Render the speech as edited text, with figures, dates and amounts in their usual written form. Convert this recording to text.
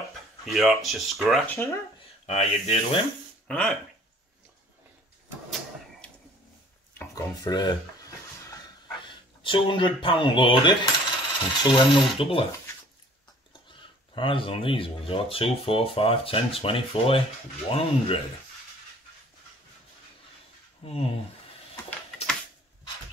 Yorkshire Scratcher. Are you diddling? Right. I've gone for a £200 loaded and two emerald doubler. Prices on these ones are 2, 4, 5, 10, 20, 40, 100.